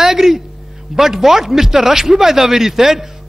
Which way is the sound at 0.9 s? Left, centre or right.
Centre.